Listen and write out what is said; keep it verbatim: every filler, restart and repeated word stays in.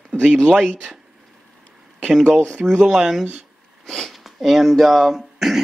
The light can go through the lens and uh,